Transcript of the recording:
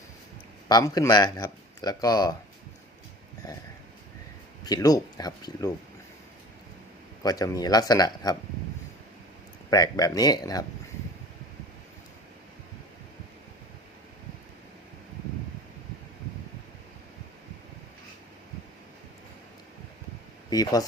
ปั๊มขึ้นมานะครับ แล้วก็ ผิดรูปนะครับผิดรูป ก็จะมีลักษณะครับ แปลกแบบนี้นะครับ ปีพ.